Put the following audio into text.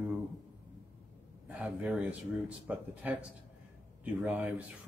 Have various roots, but the text derives